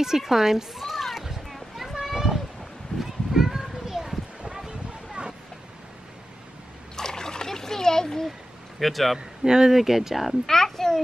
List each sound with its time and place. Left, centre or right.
0.0 s a sound: centre
3.0 s children playing: centre
4.5 s a sound: right
7.0 s splash: centre
8.7 s speech: centre
9.4 s speech: centre
10.4 s a child's voice: centre